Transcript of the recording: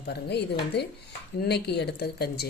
பாருங்கள், இது வந்து இன்றைக்கி எடுத்த கஞ்சி.